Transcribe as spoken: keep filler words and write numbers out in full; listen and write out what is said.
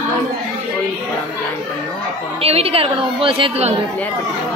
கோயிலுக்கு போகலான்னு பிளான் பண்ணோம். அப்போ எங்கள் வீட்டுக்காரர் கொண்டு ஒம்பது சேர்த்துவாங்க. பிள்ளையார்பட்டி.